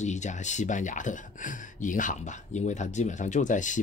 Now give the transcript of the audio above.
一家西班牙的银行吧，因为它基本上就在西。